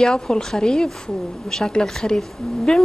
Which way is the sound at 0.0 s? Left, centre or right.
Centre.